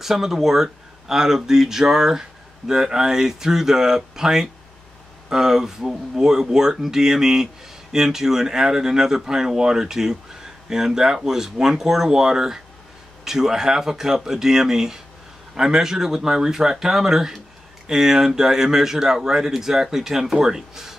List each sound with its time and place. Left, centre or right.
0.0 s speech: centre